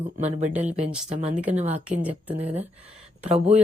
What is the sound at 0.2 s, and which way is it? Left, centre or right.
Speech, right.